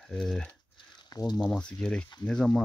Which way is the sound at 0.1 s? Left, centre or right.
Centre.